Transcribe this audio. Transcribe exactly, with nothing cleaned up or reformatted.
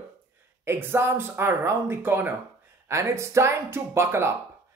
Exams are round the corner and it's time to buckle up.